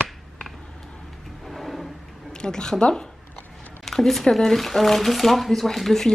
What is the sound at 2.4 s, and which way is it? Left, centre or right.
A woman's voice, centre.